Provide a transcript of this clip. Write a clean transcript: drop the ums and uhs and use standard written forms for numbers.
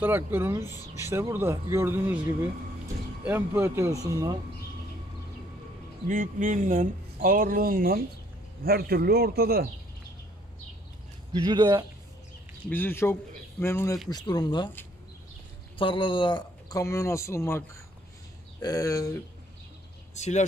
Traktörümüz işte burada gördüğünüz gibi MPTO'sundan, büyüklüğünden, ağırlığından her türlü ortada. Gücü de bizi çok memnun etmiş durumda. Tarlada kamyon asılmak, silaj.